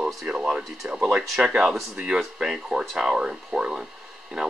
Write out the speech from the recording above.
To get a lot of detail, but like check out, this is the U.S. Bancorp Tower in Portland. You know,